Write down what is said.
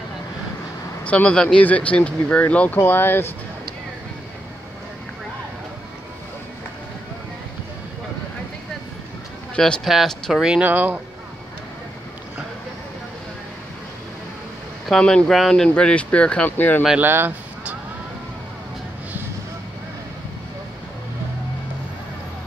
Some of that music seems to be very localized. Just past Torino. Common Ground and British Beer Company to my left.